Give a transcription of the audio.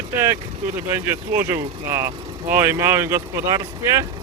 Który będzie służył na moim małym gospodarstwie.